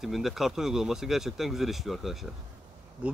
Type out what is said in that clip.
Karton uygulaması gerçekten güzel işliyor arkadaşlar. Bu